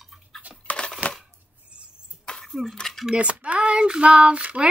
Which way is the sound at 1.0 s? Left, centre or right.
Right.